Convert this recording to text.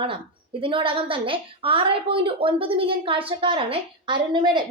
ഇതിനോടകം തന്നെ 6.9 മില്യൺ കാഴ്ചക്കാരാണ് അരുണിമയുടെ.